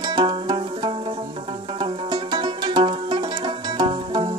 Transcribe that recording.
(no speech)